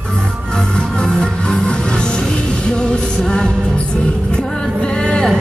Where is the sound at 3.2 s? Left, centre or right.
Centre.